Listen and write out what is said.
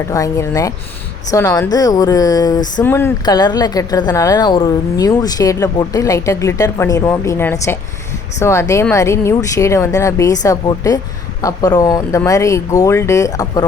வாங்கியிருந்தேன். ஸோ நான் வந்து ஒரு சிமெண்ட் கலரில் கட்டுறதுனால நான் ஒரு நியூட் ஷேடில் போட்டு லைட்டாக கிளிட்டர் பண்ணிடுவோம் அப்படின்னு நினச்சேன். ஸோ அதே மாதிரி நியூட் ஷேடை வந்து நான் பேஸாக போட்டு அப்புறம் இந்த மாதிரி கோல்டு அப்புறம்.